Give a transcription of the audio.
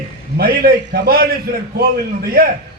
Mylai Kapaleeswarar கோவிலினுடைய